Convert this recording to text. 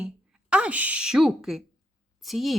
А щуки. Цієї